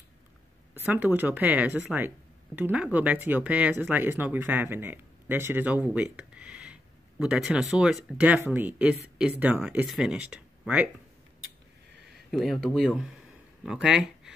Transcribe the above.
Something with your past. It's like, do not go back to your past. It's like, it's no reviving that. That shit is over with. With that Ten of Swords, definitely it's done. It's finished, right? You end with the wheel, okay?